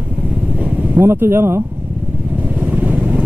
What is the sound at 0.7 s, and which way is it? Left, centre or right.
Speech, right.